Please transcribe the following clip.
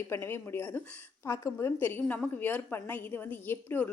பண்ணவே முடியாது. பார்க்கும்போதும் தெரியும் நமக்கு வியர் பண்ணால் இது வந்து எப்படி ஒரு.